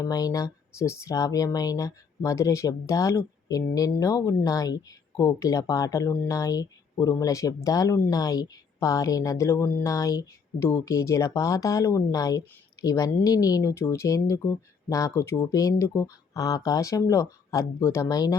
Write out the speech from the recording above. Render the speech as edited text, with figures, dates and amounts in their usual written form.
సుశ్రావ్యమైన మధుర శబ్దాలు ఎన్నెన్నో ఉన్నాయి. కోకిల పాటలున్నాయి, ఉరుముల శబ్దాలున్నాయి, పారే నదులు ఉన్నాయి, దూకే జలపాతాలు ఉన్నాయి. ఇవన్నీ నేను చూచేందుకు, నాకు చూపేందుకు ఆకాశంలో అద్భుతమైన.